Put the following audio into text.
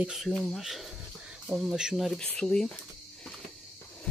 Suyum var. Onunla şunları bir sulayayım.